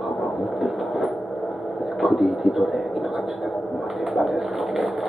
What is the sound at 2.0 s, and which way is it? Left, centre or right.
Speech, centre.